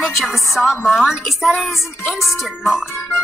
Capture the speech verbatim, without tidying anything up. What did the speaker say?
Of a sod lawn is that it is an instant lawn.